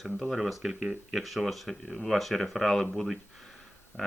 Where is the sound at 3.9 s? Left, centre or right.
Left.